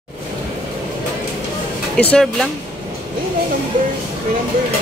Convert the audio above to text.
I-serve lang. Ayun, may number. May number na.